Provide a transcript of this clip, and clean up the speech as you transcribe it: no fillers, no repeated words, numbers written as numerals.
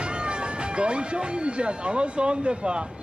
Dolmuşa mı bineceğiz ama son defa.